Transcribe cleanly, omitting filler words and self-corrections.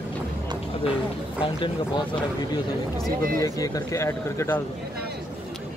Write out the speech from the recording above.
अबे फाउंटेन का बहुत सारा वीडियो है, किसी को भी एक ये करके ऐड करके डाल दो।